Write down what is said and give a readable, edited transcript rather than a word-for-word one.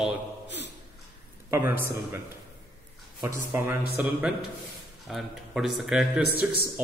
Permanent settlement. What is permanent settlement and what is the characteristics?